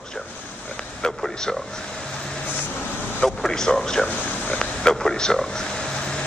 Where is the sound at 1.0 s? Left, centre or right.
Centre.